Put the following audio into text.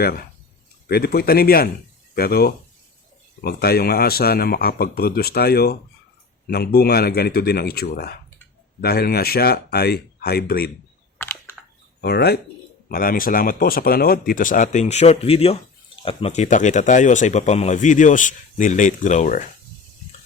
Pwede po itanim yan, pero huwag tayong aasa na makapag-produce tayo ng bunga na ganito din ang itsura. Dahil nga siya ay hybrid. Alright, maraming salamat po sa panonood dito sa ating short video at makita-kita tayo sa iba pang mga videos ni Late Grower.